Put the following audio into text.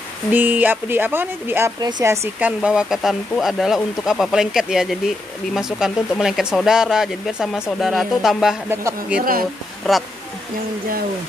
Di apa kan diapresiasikan bahwa ketan tuh adalah untuk apa, pelengket ya. Jadi dimasukkan tuh untuk melengket saudara. Jadi biar sama saudara tuh tambah dekat gitu, erat. Jangan jauh.